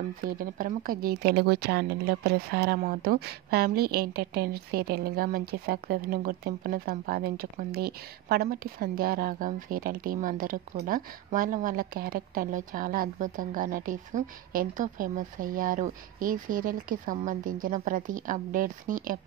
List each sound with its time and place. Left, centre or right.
0.2 s speech: right